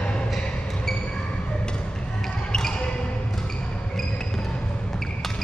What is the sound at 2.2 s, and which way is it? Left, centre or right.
Music, centre.